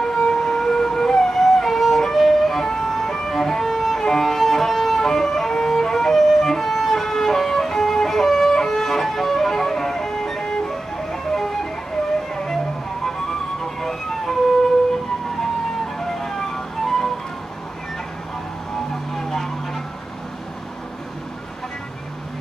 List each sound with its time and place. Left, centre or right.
0.0 s a sound: centre
3.7 s music: centre
6.7 s violin: centre
10.4 s music: left
10.7 s music: centre
13.0 s music: centre
16.0 s music: centre
19.1 s vehicle: centre